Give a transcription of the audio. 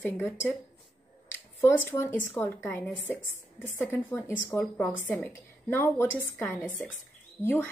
Fingertip. First one is called kinesics. The second one is called proxemic. Now what is kinesics? You